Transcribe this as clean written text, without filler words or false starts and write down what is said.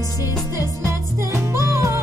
Es ist das letzte Mal.